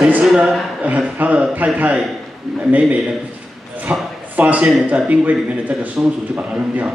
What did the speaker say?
谁知呢？他的太太美美的发现了在冰柜里面的这个松鼠，就把它扔掉。